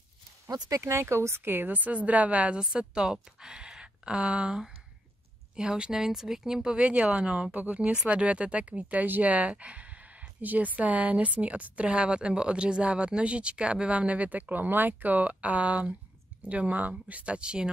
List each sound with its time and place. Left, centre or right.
0.7 s a woman's voice: right; by 17.6 s centre